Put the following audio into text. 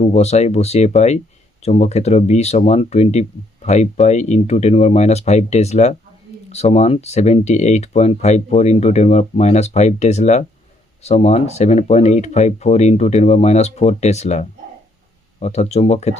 বসাই, বসিয়ে পাই চৌম্বক ক্ষেত্র বি সমান 25 pi into 10 power -5 tesla সমান 78.54 into 10 power -5 tesla সমান 7.854 into 10 power -4 tesla। অর্থাৎ চৌম্বক ক্ষেত্র।